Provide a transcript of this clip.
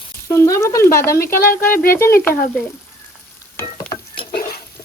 সুন্দর মতন বাদামি কালার করে ভেজে নিতে হবে।